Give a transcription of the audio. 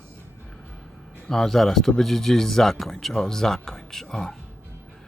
A zaraz, to będzie gdzieś zakończ. O, zakończ. O.